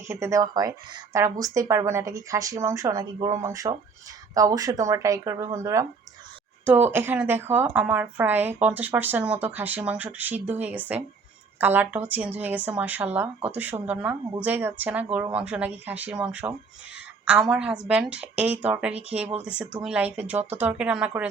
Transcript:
খেতে দেওয়া হয়, তারা বুঝতেই পারবে না এটা কি খাসির মাংস নাকি গরুর মাংস। তো অবশ্যই তোমরা ট্রাই করবে বন্ধুরা। তো এখানে দেখো আমার প্রায় 50% মতো খাসির মাংসটা সিদ্ধ হয়ে গেছে, কালারটাও চেঞ্জ হয়ে গেছে মাশাআল্লাহ, কত সুন্দর না, বোঝাই যাচ্ছে না গরুর মাংস নাকি খাসির মাংস। আমার হাজব্যান্ড এই তরকারি খেয়ে বলতেছে, তুমি লাইফে যত তরকারি রান্না করে।